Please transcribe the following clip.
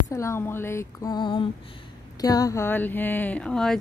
अस्सलामुअलैकुम, क्या हाल है? आज।